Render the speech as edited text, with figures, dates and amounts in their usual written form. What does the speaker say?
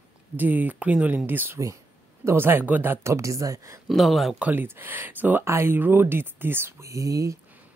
The crinoline this way. That was how I got that top design. Not what I call it. So I rolled it this way.